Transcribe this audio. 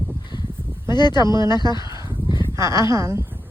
ไม่ใช่จับมือนะคะ หาอาหาร